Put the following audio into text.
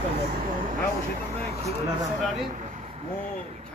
Ha, o'sha yerda kirib desalaring, bu.